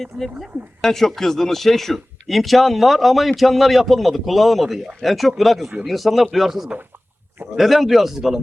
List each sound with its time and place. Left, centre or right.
0.8 s speech: centre